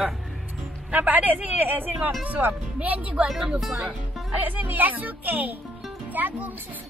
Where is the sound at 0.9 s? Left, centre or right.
Right.